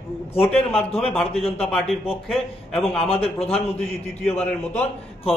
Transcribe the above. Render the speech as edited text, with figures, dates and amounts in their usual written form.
ভোটের মাধ্যমে ভারতীয় জনতা পার্টির পক্ষে এবং আমাদের প্রধানমন্ত্রীজি তৃতীয়বারের মতন।